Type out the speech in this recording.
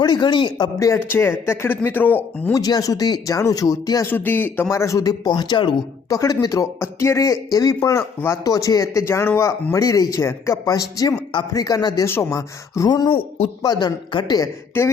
થોડી ઘણી અપડેટ છે તે ખેડૂત મિત્રો, હું જ્યાં સુધી જાણું છું ત્યાં સુધી તમારા સુધી પહોંચાડું. તો ખેડૂત મિત્રો, અત્યારે એવી પણ વાતો છે તે જાણવા મળી રહી છે કે પશ્ચિમ આફ્રિકાના દેશોમાં રૂનું ઉત્પાદન ઘટે તેવી.